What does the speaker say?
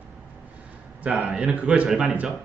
자, 얘는 그거의 절반이죠.